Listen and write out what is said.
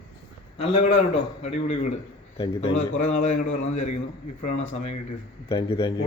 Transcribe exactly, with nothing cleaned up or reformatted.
നല്ല വീടാണ് കേട്ടോ, അടിപൊളി വീട്. Thank you. നമ്മൾ കുറേ നാളെ അങ്ങോട്ട് വരണമെന്ന് വിചാരിക്കുന്നു, ഇപ്പോഴാണ് സമയം കിട്ടിയത്. Thank you, thank you.